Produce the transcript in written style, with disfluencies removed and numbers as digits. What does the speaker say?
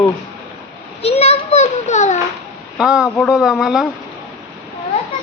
చిన్న photo. Photo మళ్ళా.